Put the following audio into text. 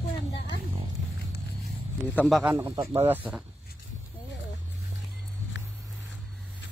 Ditambakan aku 14 ah. Oo.